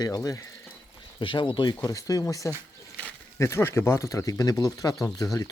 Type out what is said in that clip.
Але вже водою користуємося. Не трошки, багато втрат. Якби не було втрат, то взагалі.